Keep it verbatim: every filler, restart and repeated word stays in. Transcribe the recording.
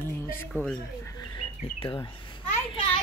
School. Ito.